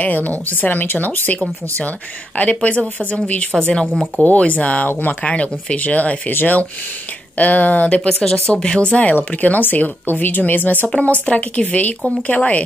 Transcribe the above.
Eu não, sinceramente, eu não sei como funciona. Aí depois eu vou fazer um vídeo fazendo alguma coisa, alguma carne, algum feijão. Depois que eu já souber usar ela, porque eu não sei, o vídeo mesmo é só pra mostrar o que que veio e como que ela é.